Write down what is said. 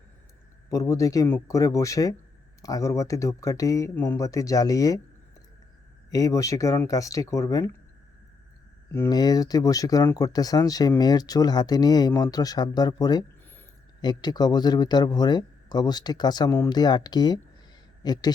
পূর্ব দিকে মুখ করে বসে আগরবাতি, ধূপকাঠি, মোমবাতি জ্বালিয়ে এই বশীকরণ কাজটি করবেন। মেয়ে যদি বশীকরণ করতে চান, সেই মেয়ের চুল হাতে নিয়ে এই মন্ত্র 7 বার পরে একটি কবজের ভিতর ভরে কবজটি কাঁচা মোম দিয়ে আটকিয়ে একটি